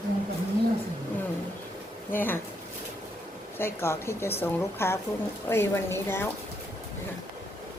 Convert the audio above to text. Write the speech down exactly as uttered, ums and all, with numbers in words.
อืมนี่ค่ะ ไส้กรอกที่จะส่งลูกค้าพรุ่งเอ้ยวันนี้แล้วนะคะ